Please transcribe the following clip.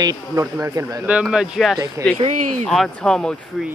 North American red The majestic Trees. Autumnal tree.